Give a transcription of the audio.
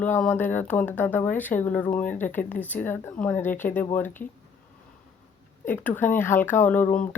আমাদের তোমাদের দাদাভাই, সেগুলো রুমে রেখে দিচ্ছি, মানে রেখে দেবো আর কি। একটুখানি হালকা হলো রুমটা।